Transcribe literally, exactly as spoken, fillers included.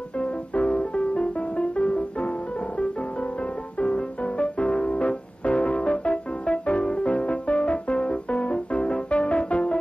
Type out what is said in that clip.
(no speech)